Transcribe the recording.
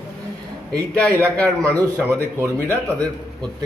এইটা এলাকার মানুষ, আমাদের কর্মীরা তাদের প্রত্যেক।